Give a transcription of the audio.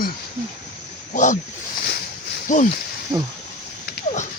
Wag! Tol! Oh.